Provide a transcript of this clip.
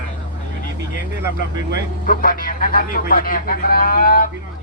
อยู่ดีมีแฮงได้รับรวย ทุกแผนกนะครับ ทุกแผนกนะครับ พี่น้อง